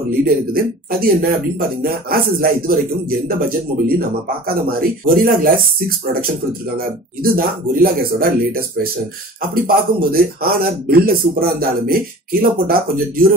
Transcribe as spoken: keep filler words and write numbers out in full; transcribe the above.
ஒரு லீடு இருக்குது. அது என்ன அப்படின்னு பாத்தீங்கன்னா ஆசஸ்ல இது வரைக்கும் எந்த பட்ஜெட் மொபைலையும் நம்ம பார்க்காத மாதிரி gorilla class six production கொடுத்துருக்காங்க. இதுதான் கொரில்லா கிளாஸோட லேட்டஸ்ட் வெர்ஷன். அப்படி பார்க்கும்போது ஹானர் பில்ல சூப்பரா இருந்தாலுமே கீழே போட்டா கொஞ்சம் டியூரபிள்.